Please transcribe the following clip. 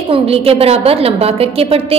उंगली के बराबर लंबा करके पढ़ते।